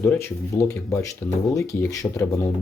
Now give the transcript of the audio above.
До речі, блок, як бачите, невеликий. Якщо треба ноутбук.